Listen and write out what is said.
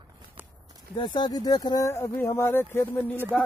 जैसा कि देख रहे हैं अभी हमारे खेत में नीलगाय।